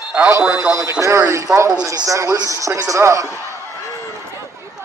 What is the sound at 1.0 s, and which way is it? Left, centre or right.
Speech, right.